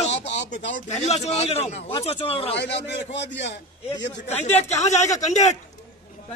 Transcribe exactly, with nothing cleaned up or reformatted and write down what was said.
आप आप बताओ, पहली बार चुनाव नहीं लड़ रहा हूँ, पांचवा चुनाव लड़ रहा हूँ। आपने रखवा दिया है। कैंडिडेट कहाँ जाएगा? कैंडिडेट।